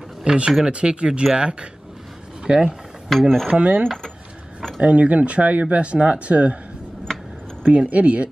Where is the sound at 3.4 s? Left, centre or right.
Right.